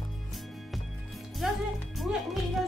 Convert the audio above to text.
Iraze, nie,